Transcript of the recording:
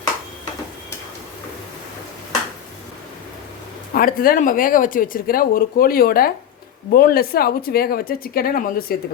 அடுத்ததாக நம்ம வேக வச்சு வச்சுருக்கிற ஒரு கோழியோட போன்லெஸ்ஸு அவிச்சு வேக வச்ச சிக்கனை நம்ம வந்து சேர்த்துக்கலாம்.